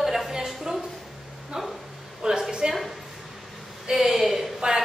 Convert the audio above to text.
Operaciones CRUD, ¿no? O las que sean, para